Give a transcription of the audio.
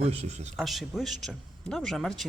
Błyszczy wszystko. Aż się błyszczy. Dobrze, Marcin.